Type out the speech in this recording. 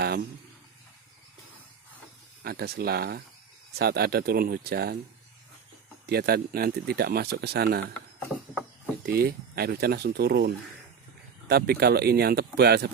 Ada sela, saat ada turun hujan dia nanti tidak masuk ke sana, jadi air hujan langsung turun. Tapi kalau ini yang tebal.